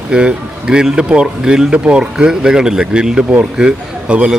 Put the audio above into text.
Grilled pork ഇതൊക്കെ കണ്ടില്ലേ, grilled pork, അതുപോലെ.